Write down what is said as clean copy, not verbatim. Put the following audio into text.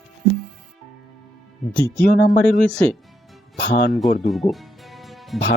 দ্বিতীয় নম্বরে রয়েছে ভানগড় দুর্গ।